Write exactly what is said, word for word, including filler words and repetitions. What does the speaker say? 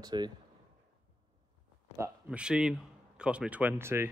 That machine cost me twenty.